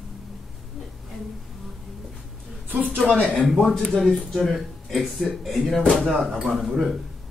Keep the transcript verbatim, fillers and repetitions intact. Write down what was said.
N 아 N. 소수점 안에 n번째 자리 숫자를 엑스엔이라고 하자라고 하는 거를.